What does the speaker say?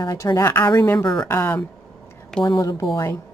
How they turned out. I remember one little boy.